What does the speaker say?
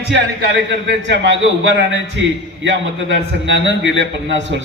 आणि कार्यकर्त्यांच्या मागे उभा राहण्याची या मतदारसंघानं गेल्या 50 वर्ष.